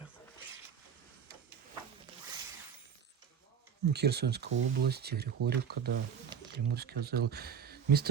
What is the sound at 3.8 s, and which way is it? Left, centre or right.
Speech, right.